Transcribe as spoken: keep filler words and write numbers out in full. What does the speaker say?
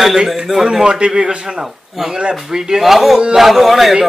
Full motivation ആവും നിങ്ങളെ video. Babu Babu ഓണായി കേട്ടോ.